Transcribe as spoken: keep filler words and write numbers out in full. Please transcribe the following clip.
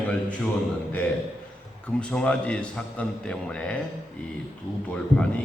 주었는데 금송아지 사건 때문에 이 두 돌판이.